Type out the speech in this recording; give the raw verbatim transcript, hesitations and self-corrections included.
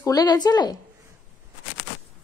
স্কুলে গেছিলে?